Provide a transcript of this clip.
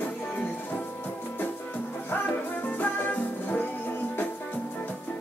I will fly away.